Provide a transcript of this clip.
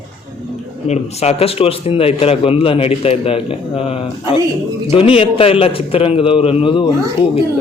Madam, ಸಾಕಷ್ಟು ವರ್ಷದಿಂದ ಈ ಥರ ಗೊಂದಲ ನಡೀತಾ ಇದ್ದಾಗಲೇ ಧ್ವನಿ ಎತ್ತಾ ಇಲ್ಲ ಚಿತ್ರರಂಗದವರು ಅನ್ನೋದು ಒಂದು ಕೂಗಿತ್ತು.